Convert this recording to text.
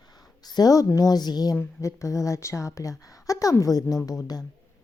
Все одно з'їм, відповіла чапля, а там видно буде.